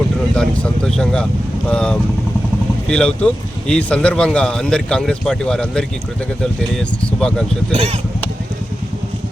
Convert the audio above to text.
దానికి సంతోషంగా ఫీల్ అవుతూ ఈ సందర్భంగా అందరి కాంగ్రెస్ పార్టీ వారందరికీ కృతజ్ఞతలు తెలియజేస్తూ శుభాకాంక్షలు తెలియజేస్తున్నాను.